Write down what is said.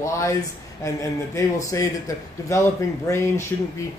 lies, and that they will say that the developing brain shouldn't be